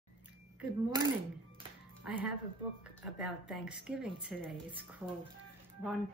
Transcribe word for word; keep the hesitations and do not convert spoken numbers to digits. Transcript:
Good morning. I have a book about Thanksgiving today. It's called Run.